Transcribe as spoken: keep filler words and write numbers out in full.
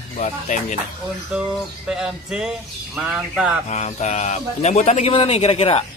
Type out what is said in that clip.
Buat T M J nih? Untuk T M J mantap. Mantap. Penyambutannya gimana nih kira-kira?